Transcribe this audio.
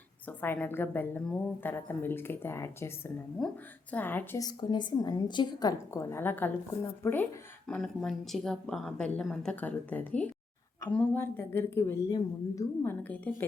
So ఫైనల్గా బెల్లము తర్వాత మిల్క్ అయితే యాడ్ చేస్తున్నాము. సో యాడ్ చేసుకునేసి మంచిగా కలుపుకోవాలి. అలా కలుపుకున్నప్పుడే మనకు మంచిగా బెల్లం అంతా కరుగుతుంది. అమ్మవారి దగ్గరికి వెళ్ళే ముందు మనకైతే.